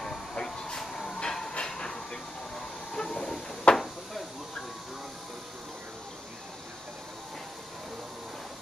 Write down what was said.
And height and different things going on. Sometimes looks like if you're on the South Shore or whatever, you're kind of out on the.